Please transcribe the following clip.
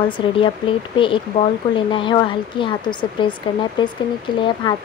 Balls ready. अब plate पे एक बॉल को लेना है और हल्की हाथों से प्रेस करना है। प्रेस करने के लिए आप हाथ